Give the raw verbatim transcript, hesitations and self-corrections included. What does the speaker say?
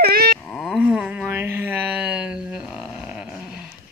Oh, my head.